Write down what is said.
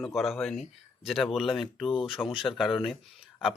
করা হয়নি, যেটা বললাম একটু সমস্যার কারণে।